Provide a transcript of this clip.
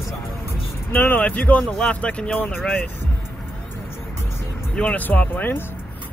No, if you go on the left, I can yell on the right. You want to swap lanes?